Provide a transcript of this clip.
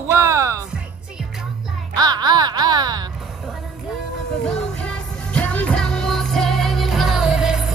Wow. Ah, ah, ah. 감당 못해, you know this.